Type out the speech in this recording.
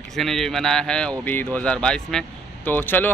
किसी ने भी मनाया है, वो भी 2022 में। तो चलो।